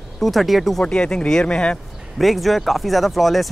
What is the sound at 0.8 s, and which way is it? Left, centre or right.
Speech, centre.